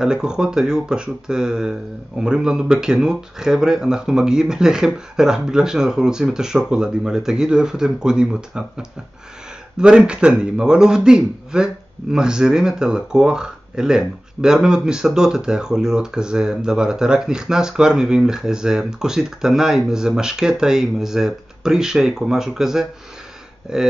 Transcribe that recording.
הלקוחות היו פשוט אומרים לנו בכנות, חבר'ה, אנחנו מגיעים אליכם רק בגלל שאנחנו רוצים את השוקולדים האלה, תגידו איפה אתם קונים אותם. דברים קטנים, אבל עובדים, ומחזירים את הלקוח אלינו. בהרבה מאוד מסעדות אתה יכול לראות כזה דבר, אתה רק נכנס, כבר מביאים לך איזה כוסית קטנה עם איזה משקה טעים, איזה פרי שייק או משהו כזה.